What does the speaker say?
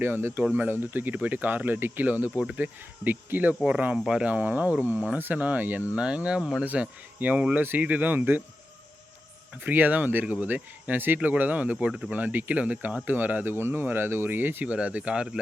வந்து தோள் மேலே வந்து தூக்கிட்டு போயிட்டு காரில் டிக்கியில் வந்து போட்டுட்டு டிக்கியில் போடுறான் பாரு. அவன்லாம் ஒரு மனுஷனா? என்னங்க மனுஷன்? என் உள்ள சீட்டு தான் வந்து ஃப்ரீயாக தான் வந்து இருக்க போகுது. என் சீட்டில் கூட தான் வந்து போட்டுட்டு போகலாம். டிக்கியில் வந்து காற்றும் வராது, ஒன்றும் வராது, ஒரு ஏசி வராது காரில்.